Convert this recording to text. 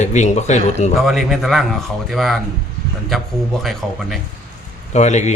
เลขวิ่งบ่เคยหลุดบ่ แต่ว่าเลขในตารางอะเขาที่ว่าอันจับคู่บ่ใครเข้าปานใด แต่ว่าเลขวิ่ง